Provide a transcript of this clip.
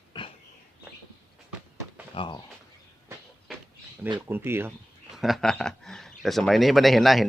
อ๋อ อันนี้คุณพี่ครับ แต่สมัยนี้ไม่ได้เห็นหน้าเห็น